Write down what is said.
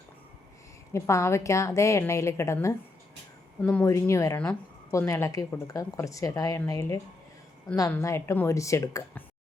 ഇനി പാവയ്ക്ക അതേ എണ്ണയിൽ കിടന്ന് ഒന്ന് മൊരിഞ്ഞ് വരണം. അപ്പോൾ ഒന്ന് ഇളക്കി കൊടുക്കുക. കുറച്ച് നേരം ആ എണ്ണയിൽ നന്നായിട്ട് മൊരിച്ചെടുക്കുക.